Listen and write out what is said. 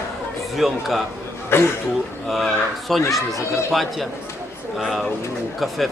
Зйомка гурту «Сонячне Закарпаття» у кафе.